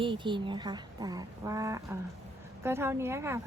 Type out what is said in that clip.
อีกทีนะคะ แต่ว่า ก็เท่านี้ค่ะ